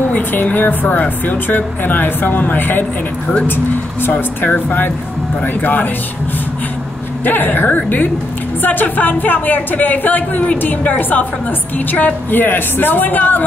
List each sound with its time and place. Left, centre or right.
0.0 s a woman's voice: left
4.1 s a woman's voice: left
7.2 s a woman's voice: left